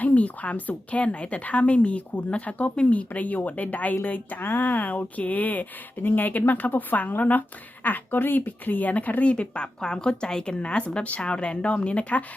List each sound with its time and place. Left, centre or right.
0.0 s a woman's voice: left
9.8 s a woman's voice: centre